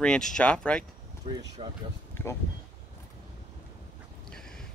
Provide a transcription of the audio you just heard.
3-inch chop, right? 3-inch chop, yes. Cool.